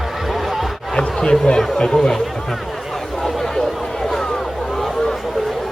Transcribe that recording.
ไอศครีมหลอดไปด้วยนะครับ